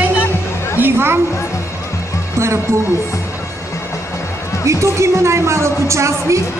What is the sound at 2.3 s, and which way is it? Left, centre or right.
Speech, right.